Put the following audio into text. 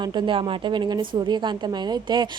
అంటుంది. ఆ మాట వినగానే సూర్యకాంతం అయితే.